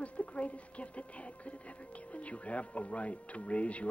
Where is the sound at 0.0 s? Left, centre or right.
Left.